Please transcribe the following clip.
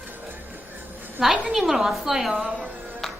라이트닝으로 왔어요.